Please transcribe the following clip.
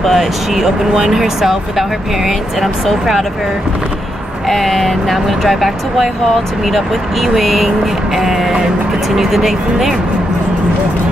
But she opened one herself without her parents, and I'm so proud of her. And now I'm gonna drive back to Whitehall to meet up with Ewing and continue the night from there.